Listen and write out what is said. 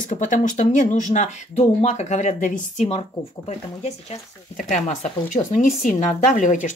Потому что мне нужно до ума, как говорят, довести морковку. Поэтому я сейчас... Такая масса получилась. Но не сильно отдавливайте.